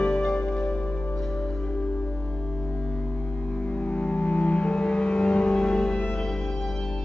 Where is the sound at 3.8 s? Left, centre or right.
Centre.